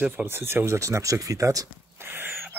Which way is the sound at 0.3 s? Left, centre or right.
Right.